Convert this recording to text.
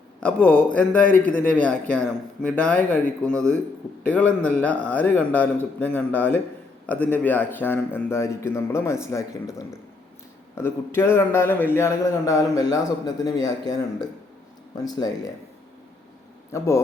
അപ്പോൾ എന്തായിരിക്കും ഇതിന്റെ വ്യാഖ്യാനം? മിഠായി കഴിക്കുന്നത് കുട്ടികളെന്നല്ല, ആര് കണ്ടാലും സ്വപ്നം കണ്ടാൽ അതിന്റെ വ്യാഖ്യാനം എന്തായിരിക്കും നമ്മൾ മനസ്സിലാക്കേണ്ടതുണ്ട്. അത് കുട്ടികൾ കണ്ടാലും വലിയ ആളുകൾ കണ്ടാലും എല്ലാ സ്വപ്നത്തിനും വ്യാഖ്യാനമുണ്ട്. മനസ്സിലായില്ലേ? അപ്പോൾ